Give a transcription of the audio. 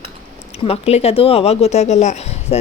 ಮಕ್ಳಿಗೆ ಅದು ಅವಾಗ ಗೊತ್ತಾಗಲ್ಲ.